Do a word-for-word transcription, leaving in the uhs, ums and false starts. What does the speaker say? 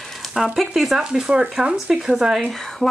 Uh, pick these up before it comes because I